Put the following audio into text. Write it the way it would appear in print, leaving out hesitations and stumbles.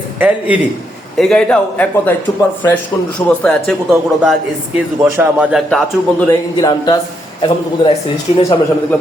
LED. এই গাড়িটাও এক কথায় super fresh condition অবস্থায় আছে, কোথাও কোনো দাগ, স্কেচ, ঘষা মাজা, একটা আঁচড় বন্ধ নেই, ইঞ্জিন আনটাচ, এখন তো কোনো অ্যাক্সিডেন্ট হিস্ট্রি নেই। সামনে সামনে দেখলাম।